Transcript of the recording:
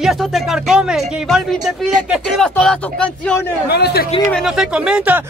Y eso te carcome. J Balvin te pide que escribas todas tus canciones. No les escribe, no se comenta.